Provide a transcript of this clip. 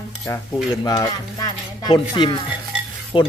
จ้ะ ผู้อื่นว่า ด่านไหน คนซิม คน